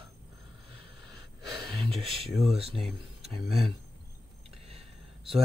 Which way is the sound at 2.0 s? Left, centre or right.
Right.